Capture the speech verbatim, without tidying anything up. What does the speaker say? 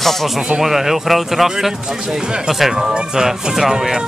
Het gat was voor mij wel heel groot erachter. Dat geeft wel wat uh, vertrouwen, ja.